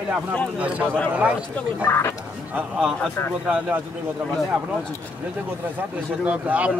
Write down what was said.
आफ्नो आफ्नो अच्युत गोत्रहरूले अच्युत गोत्र भन्ने आफ्नो जो चाहिँ गोत्र छ त्यो गोत्र।